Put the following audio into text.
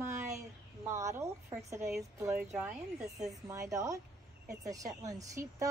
My model for today's blow drying. This is my dog. It's a Shetland sheepdog.